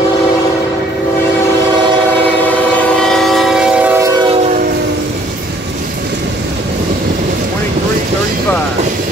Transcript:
2335.